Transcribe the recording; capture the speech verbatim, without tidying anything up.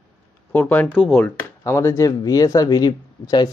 Four point two volt. আমাদের যে VS আর ভিডি চাইছে।